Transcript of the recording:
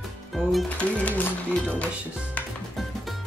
Oh, please be delicious.